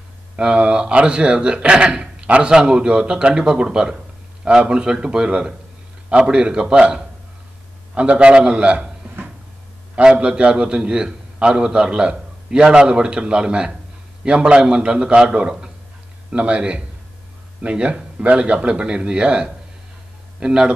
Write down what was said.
அரசு அரசாங்க உத்தியோகத்தை கண்டிப்பாக கொடுப்பார் அப்படின்னு சொல்லிட்டு போயிடுறாரு. அப்படி இருக்கப்ப அந்த காலங்களில் 1965 66 ஏழாவது படிச்சிருந்தாலுமே எம்ப்ளாய்மெண்ட்லேருந்து கார்டு வரும். இந்த மாதிரி நீங்கள் வேலைக்கு அப்ளை பண்ணியிருந்தீங்க, இந்த.